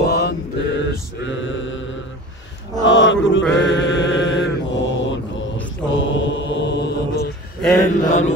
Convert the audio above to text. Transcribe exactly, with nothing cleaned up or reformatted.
Han de ser. Agrupémonos todos en la